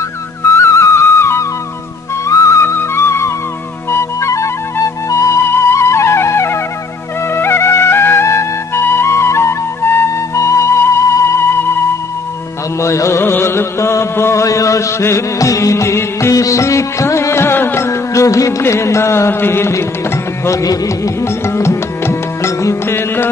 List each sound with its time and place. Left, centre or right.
0.5 s music: left
2.6 s music: left
3.9 s flute: left
7.3 s music: left
10.3 s music: left
12.8 s music: left
13.2 s music: left
14.4 s a sound: left
15.3 s music: left
17.8 s music: left
18.6 s music: left
20.4 s music: left
21.2 s music: left